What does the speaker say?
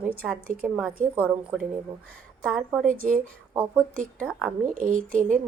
আমি চারদিকে মাখিয়ে গরম করে নেব। তারপরে যে অপর দিকটা আমি এই তেলের।